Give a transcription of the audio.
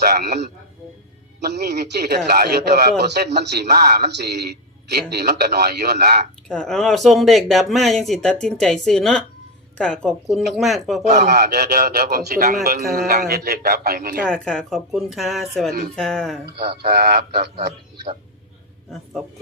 สร้างมันมีวิธีเฮ็ดหลายอยู่ แต่ว่าเปอร์เซ็นต์มันสิมา มันสิผิดนี่มันก็น้อยอยู่นะ ค่ะ เอาส่งเลขดับมาจังสิตัดสินใจซื้อเนาะ ค่ะ ขอบคุณมากๆ พ่อพร เดี๋ยวผมสินั่งเบิ่ง ขอบคุณมากค่ะ นั่งเฮ็ดเลขดับให้มื้อนี้ ค่ะ ค่ะ ขอบคุณค่ะ สวัสดีค่ะ ครับ ครับ ครับ ครับ ขอบคุณ